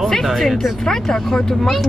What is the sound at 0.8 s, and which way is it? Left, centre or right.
Speech, centre.